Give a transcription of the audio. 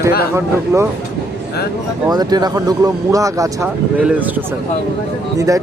Train এখন ঢুকলো, আমাদের ট্রেন এখন ঢুকলো মুড়াগাছা রেলওয়ে স্টেশন। নিদাই।